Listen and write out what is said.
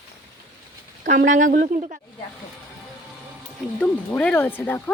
কামরাঙাগুলো কিন্তু একদম ভরে রয়েছে দেখো।